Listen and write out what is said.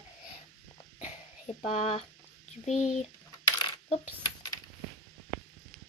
Chyba drzwi. Ups.